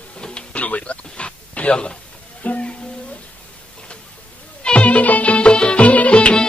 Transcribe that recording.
يلا.